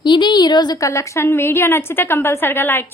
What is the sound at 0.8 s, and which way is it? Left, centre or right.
A woman's voice, left.